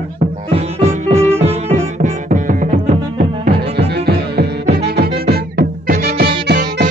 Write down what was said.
(no speech)